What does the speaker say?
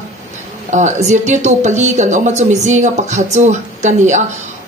Zirtirtu pali kan awm a, chumi zinga pakhat chu ka ni a.